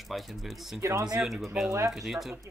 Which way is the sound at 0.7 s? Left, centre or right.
Right.